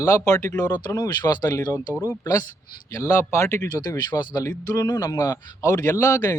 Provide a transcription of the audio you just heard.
ಎಲ್ಲ ಪಾರ್ಟಿಗಳವ್ರ ಹತ್ರನೂ ವಿಶ್ವಾಸದಲ್ಲಿರೋಂಥವ್ರು, ಪ್ಲಸ್ ಎಲ್ಲ ಪಾರ್ಟಿಗಳ ಜೊತೆ ವಿಶ್ವಾಸದಲ್ಲಿ ಇದ್ರೂ ನಮ್ಮ ಅವ್ರು ಎಲ್ಲ.